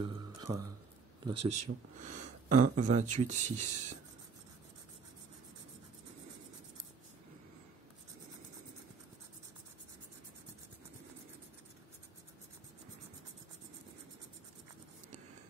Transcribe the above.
Enfin, la session 1, 28, 6.